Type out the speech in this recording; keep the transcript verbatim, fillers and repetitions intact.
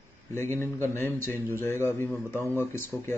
लेकिन इनका name change हो जाएगा। अभी मैं बताऊंगा किसको क्या।